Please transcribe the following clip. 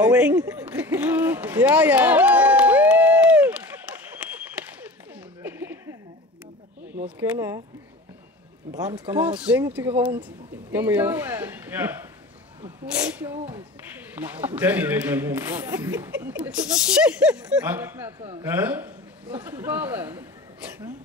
Going. Ja, ja. Mót kinne, hè? Brand kan alles. Ding op de grond. Jaomer, joh. Ja. Hoe heet je hond? Danny heet mijn hond. Is dat nog goed met haar? Hè? Was gevallen.